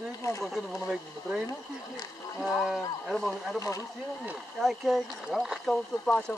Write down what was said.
Want we kunnen van de week niet meer trainen. Helemaal goed hier of niet? Ja, ik kan het plaatje.